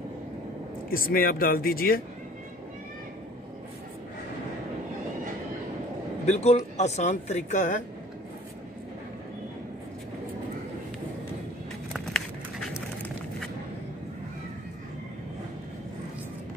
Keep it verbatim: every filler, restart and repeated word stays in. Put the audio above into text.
इसमें आप डाल दीजिए। बिल्कुल आसान तरीका है।